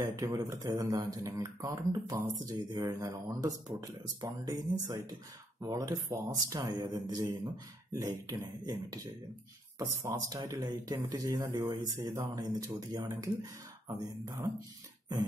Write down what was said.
ഏറ്റവും വലിയ പ്രത്യേകത എന്താണെന്ന് വെച്ചിട്ടുണ്ടെങ്കിൽ കറണ്ട് പാസ് ചെയ്ത് കഴിഞ്ഞാൽ ഓൺ the സ്പോട്ടിൽ സ്പോണ്ടേനിയസ് ആയിട്ട് വളരെ ഫാസ്റ്റായി അത് എന്ത് ചെയ്യുന്നു? ലൈറ്റിനെ എമിറ്റ് ചെയ്യുന്നു. അപ്പം ഫാസ്റ്റായിട്ട് ലൈറ്റ് എമിറ്റ് ചെയ്യുന്ന ഡിവൈസ് ഏതാണ് എന്ന് ചോദിക്കുകയാണെങ്കിൽ അത് എന്താണ്?